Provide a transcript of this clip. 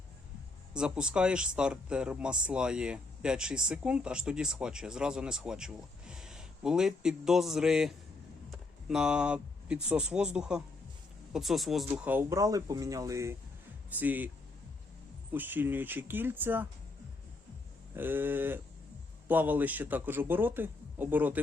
Запускаєш, стартер маслає 5-6 секунд, аж тоді схвачує, зразу не схвачувало. Були підозри на підсос воздуха. Подсос воздуха убрали, поміняли всі ущільнюючі кільця. Плавали ще також обороти. Обороти.